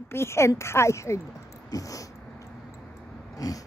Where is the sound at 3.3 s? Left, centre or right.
Left.